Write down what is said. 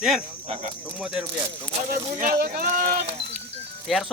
74 રૂપિયા. 1300.